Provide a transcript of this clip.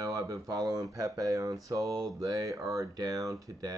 I've been following Pepe on Sol. They are down today.